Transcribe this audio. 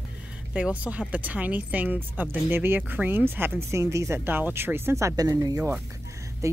They also have the tiny things of the Nivea creams. Haven't seen these at Dollar Tree since I've been in New York. They